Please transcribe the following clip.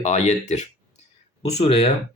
Ayettir. Bu sureye